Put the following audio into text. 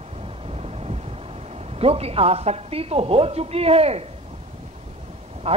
क्योंकि आसक्ति तो हो चुकी है।